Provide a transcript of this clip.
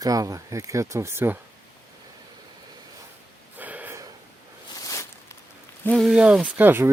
Скала, яке то все. Ну, я вам скажу.